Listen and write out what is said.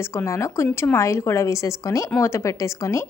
వేసుకున్నాను. కొంచెం ఆయిల్ కూడా వేసేసుకొని మూత పెట్టేసుకొని.